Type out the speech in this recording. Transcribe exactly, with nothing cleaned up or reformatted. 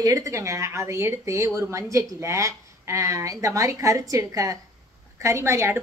எடுத்துக்கங்க. அதை எடுத்து ஒரு மஞ்சட்டியில் இந்த மாதிரி கரிச்சு க கறி மாதிரி அடுப்பு.